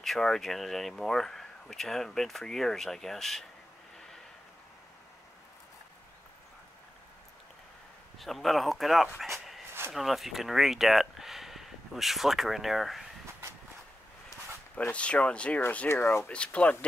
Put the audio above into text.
Charge in it anymore, which I haven't been for years, I guess. So I'm going to hook it up. I don't know if you can read that. It was flickering there. But it's showing 0, 0. It's plugged